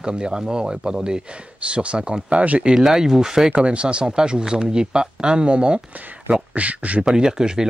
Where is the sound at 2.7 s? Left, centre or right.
Centre.